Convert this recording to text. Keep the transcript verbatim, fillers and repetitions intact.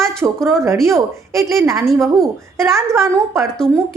છોકરો રડ્યો એટલે નાની વહુ રાંધવાનું પડતું મૂકી.